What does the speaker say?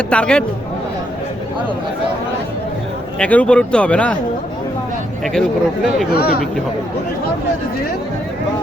Target একের উপর উঠতে হবে না, একের উপর উঠলে এই গরুটি বিক্রি হবে।